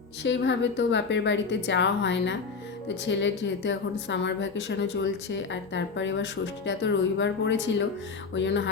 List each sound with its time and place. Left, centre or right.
0.2 s speech: left